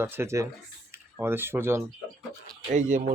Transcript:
যাচ্ছে যে আমাদের সুজন, এই যে।